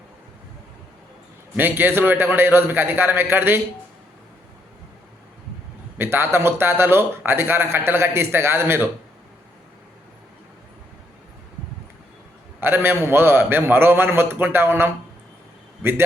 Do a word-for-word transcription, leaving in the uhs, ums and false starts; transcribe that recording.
మేము కేసులు పెట్టకుండా ఈరోజు మీకు అధికారం ఎక్కడిది? మీ తాత ముత్తాతలు అధికారం కట్టలు కట్టిస్తే కాదు మీరు. అరే మేము మేము మరోమని మొత్తుకుంటా ఉన్నాం. విద్యా.